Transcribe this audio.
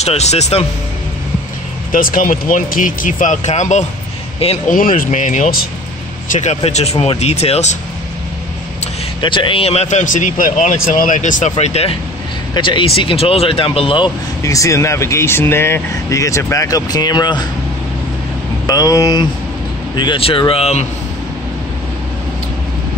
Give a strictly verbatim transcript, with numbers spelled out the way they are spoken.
Start system. Does come with one key, key fob combo, and owner's manuals. Check out pictures for more details. Got your A M, F M, C D player, Onyx, and all that good stuff right there. Got your A C controls right down below. You can see the navigation there. You got your backup camera. Boom. You got your um,